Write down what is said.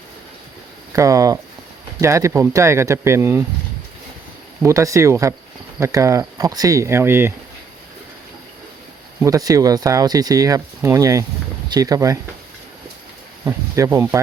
ก็ ยาที่ผมใจก็จะเป็น บูตาซิลครับ แล้วก็ออกซี่ LA บูตาซิลกับซาวซีซีครับหัวใหญ่ฉีดเข้าไป เดี๋ยวผมไป